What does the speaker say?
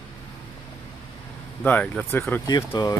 Да, як для цих років, то.